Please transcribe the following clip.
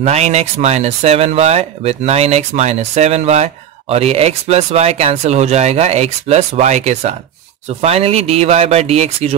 9x minus 7y with 9x minus 7y और ये x plus y cancel हो जाएगा x plus y के साथ। So finally dy by dx की जो